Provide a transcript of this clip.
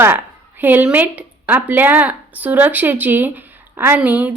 Helmet आपल्या सुरक्षेची आणि.